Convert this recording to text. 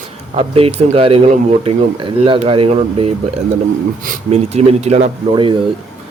അപ്ഡേറ്റ്സും കാര്യങ്ങളും വോട്ടിങ്ങും എല്ലാ കാര്യങ്ങളും എന്താണ് മിനിറ്റിൽ മിനിറ്റിലാണ് അപ്ലോഡ് ചെയ്തത്.